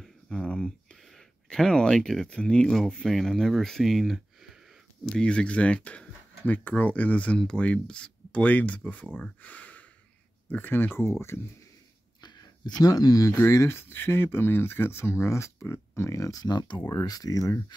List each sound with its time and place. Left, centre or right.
0.0 s a sound: centre
2.2 s speech: centre
5.0 s speech: centre
9.4 s a sound: left
10.5 s speech: left
12.8 s speech: left
13.4 s speech: left
17.0 s speech: left